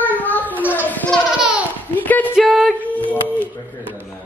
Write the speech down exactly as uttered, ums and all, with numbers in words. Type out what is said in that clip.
You got Joggy. Quicker than that.